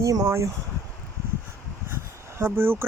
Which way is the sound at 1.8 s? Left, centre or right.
Right.